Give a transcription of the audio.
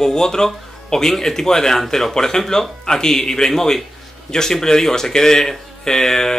U otro, o bien el tipo de delantero. Por ejemplo, aquí Ibrahimovic, yo siempre le digo que se quede